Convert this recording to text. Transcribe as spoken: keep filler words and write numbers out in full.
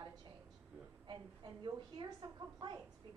Change. Yeah. And, and you'll hear some complaints.